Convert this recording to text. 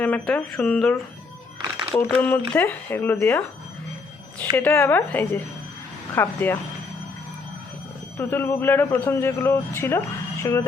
একটা সুন্দর কৌটোর মধ্যে এগুলো দেয়া, সেটা আবার এই যে খাপ দেয়া। তুতুল বুবলারও প্রথম যেগুলো ছিল সেগুলোতে।